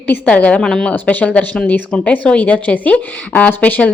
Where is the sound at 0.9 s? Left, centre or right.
Left.